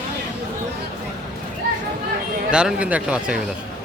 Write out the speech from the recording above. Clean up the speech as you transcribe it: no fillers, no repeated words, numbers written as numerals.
দারুণ কিন্তু একটা বাচ্চা গাভী দর্শক।